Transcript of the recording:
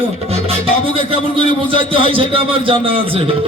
বাবুকে কেমন করে বোঝাইতে হয় সেটা আমার জানা আছে।